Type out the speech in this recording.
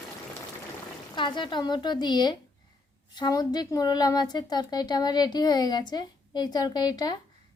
কাঁচা টমেটো দিয়ে সামুদ্রিক মোরলা মাছের তরকারিটা আমার রেডি হয়ে গেছে। এই তরকারিটা।